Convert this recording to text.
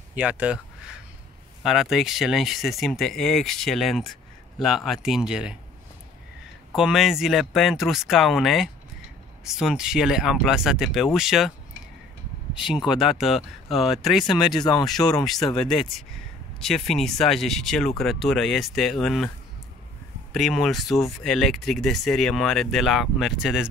Iată, arată excelent și se simte excelent la atingere. Comenzile pentru scaune sunt și ele amplasate pe ușă. Și încă o dată, trebuie să mergeți la un showroom și să vedeți ce finisaje și ce lucrătură este în primul SUV electric de serie mare de la Mercedes.